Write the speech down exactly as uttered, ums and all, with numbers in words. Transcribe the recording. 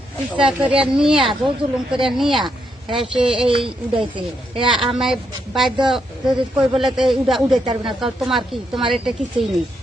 ইচ্ছা করিয়া নিয়া, জোর জুলুম করিয়া নিয়া হ্যাঁ সে এই উড়াইছে। আমায় বাধ্য যদি কই বলে তো উড়া উড়াইতে পারবে না, কারণ তোমার কি, তোমার এটা কিছুই নেই।